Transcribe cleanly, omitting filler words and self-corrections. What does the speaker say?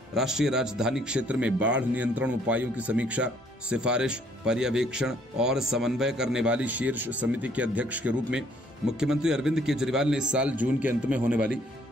राष्ट्रीय राजधानी क्षेत्र में बाढ़ नियंत्रण उपायों की समीक्षा, सिफारिश, पर्यवेक्षण और समन्वय करने वाली शीर्ष समिति के अध्यक्ष के रूप में मुख्यमंत्री अरविंद केजरीवाल ने इस साल जून के अंत में होने वाली।